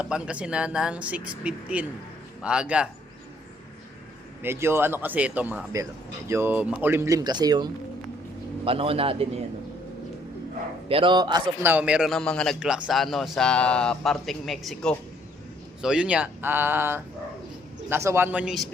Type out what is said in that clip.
Pangasinan ng 6:15. Maaga. Medyo ano kasi ito, mga kabel. Medyo makulimlim kasi yung panahon natin yan. No? Pero as of now, meron ng mga nag-clock sa ano, sa parting Mexico. So yun nga, nasa 1-1 yung speed.